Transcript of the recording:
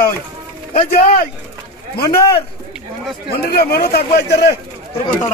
এই যে মনের মনে মনে থাকবো এই রে তোর কথা।